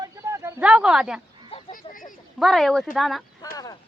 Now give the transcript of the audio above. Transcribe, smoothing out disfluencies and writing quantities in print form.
जाऊ का आत्या? बरं व्यवस्थित आणा.